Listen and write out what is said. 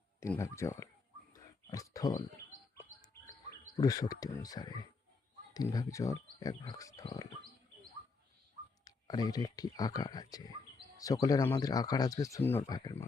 3 ভাগ জল। আর স্থল পুরুষ শক্তি অনুসারে 3 ভাগ জল, 1 ভাগ স্থল। আর এটা একটি আকার আছে, সকলের আমাদের আকার আসবে শূন্য ভাগের মধ্যে।